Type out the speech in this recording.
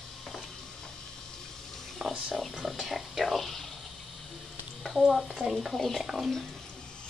Also, Protecto. Pull up, then pull down.